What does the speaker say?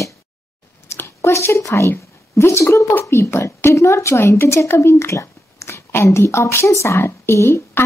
Question 5. Which group of people did not join the Jacobin Club? And the options are A.